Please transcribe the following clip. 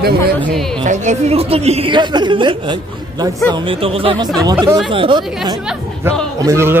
でもね、参加することに意義があるんだけどね。はい、ライチさんおめでとうございますで終わってください。お願いします。おめでとうございます。